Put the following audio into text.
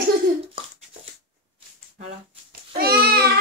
好了。